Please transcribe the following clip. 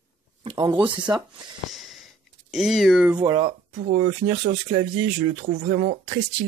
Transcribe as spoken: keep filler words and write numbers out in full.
En gros, c'est ça. Et euh, voilà, pour euh, finir sur ce clavier, je le trouve vraiment très stylé.